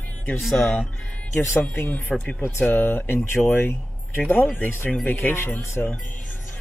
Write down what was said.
Gives something for people to enjoy during the holidays, during vacation. So.